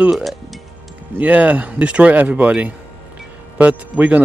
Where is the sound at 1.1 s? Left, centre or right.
Right.